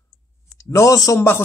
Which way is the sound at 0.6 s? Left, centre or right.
Left.